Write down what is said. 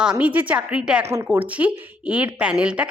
আমি যে চাকরিটা এখন করছি এর প্যানেলটা।